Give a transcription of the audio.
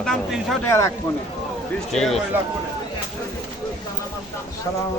দাম 300 টাকা রাখবো না। ঠিক আছে। সালাম।